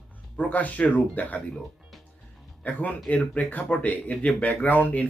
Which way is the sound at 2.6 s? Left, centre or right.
Left.